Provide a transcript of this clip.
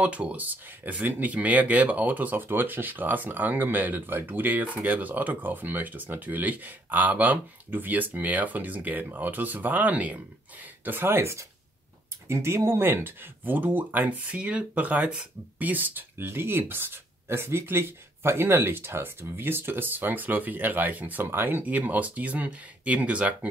Autos. Es sind nicht mehr gelbe Autos auf deutschen Straßen angemeldet, weil du dir jetzt ein gelbes Auto kaufen möchtest natürlich, aber du wirst mehr von diesen gelben Autos wahrnehmen. Das heißt, in dem Moment, wo du ein Ziel bereits bist, lebst, es wirklich verinnerlicht hast, wirst du es zwangsläufig erreichen. Zum einen eben aus diesem eben gesagten